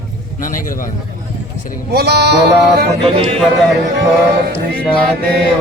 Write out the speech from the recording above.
ना, नाही, इकडे बघा सर, इकडे. बोला. बोला पुंडलिक वरद हरी विठ्ठल श्री ज्ञानदेव.